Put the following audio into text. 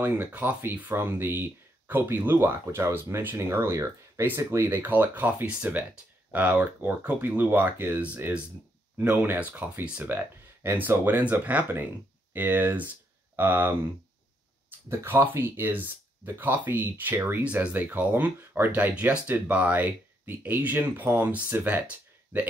The coffee from the Kopi Luwak, which I was mentioning earlier. Basically, they call it coffee civet, or Kopi Luwak is known as coffee civet. And so what ends up happening is the coffee cherries, as they call them, are digested by the Asian palm civet. The